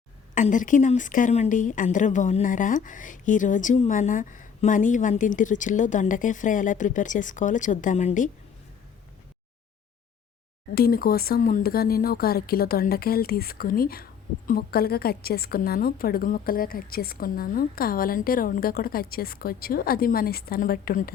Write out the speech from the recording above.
అందరికీ నమస్కారం అండి. అందరూ బాగున్నారా? ఈరోజు మన మనీ వంటింటి రుచుల్లో దొండకాయ ఫ్రై ఎలా ప్రిపేర్ చేసుకోవాలో చూద్దామండి. దీనికోసం ముందుగా నేను ఒక అరకిలో దొండకాయలు తీసుకుని ముక్కలుగా కట్ చేసుకున్నాను. పొడుగు ముక్కలుగా కట్ చేసుకున్నాను. కావాలంటే రౌండ్గా కూడా కట్ చేసుకోవచ్చు, అది మన ఇష్టాన్ని బట్టి ఉంటుంది.